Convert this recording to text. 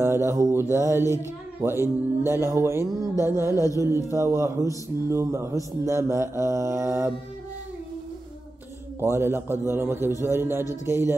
له ذلك وإن له عندنا لزلفى وحسن مآب. قال لقد ظلمك بسؤال نعجتك إلى.